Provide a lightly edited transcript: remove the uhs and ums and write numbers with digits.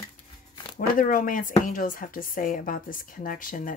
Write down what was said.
What do the romance angels have to say about this connection that